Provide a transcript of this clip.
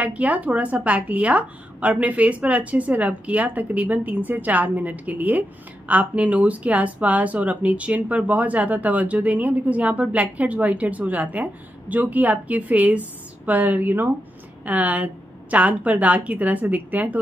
किया, थोड़ा सा पैक लिया और अपने फेस पर अच्छे से रब किया तकरीबन 3 से 4 मिनट के लिए। आपने नोज़ के आसपास और अपनी चिन पर बहुत ज़्यादा तवज्जो देनी है, because यहाँ पर black heads white heads हो जाते हैं जो कि आपके फेस पर चांद पर दाग की तरह से दिखते हैं। तो।